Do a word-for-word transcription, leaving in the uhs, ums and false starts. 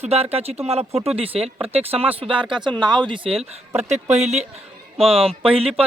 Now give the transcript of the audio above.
सुधारकाची तुम्हाला फोटो दिसेल, प्रत्येक समाज सुधारकाचं नाव दिसेल, प्रत्येक पहिली पहिली.